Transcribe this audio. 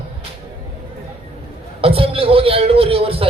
ಅಸೆಂಬ್ಲಿಗೆ ಹೋಗಿ 2.5 ವರ್ಷ.